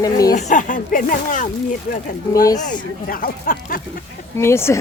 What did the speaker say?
มิส เป็นนางงามมิสว่าซั่น มิส สาว มิส